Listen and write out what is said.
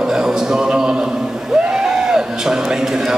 What the hell was going on and trying to make it happen.